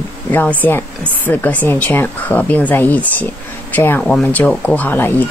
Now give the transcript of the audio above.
绕线4个线圈合并在一起，这样我们就钩好了一。